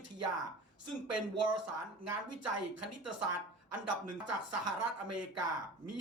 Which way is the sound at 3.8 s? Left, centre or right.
Right.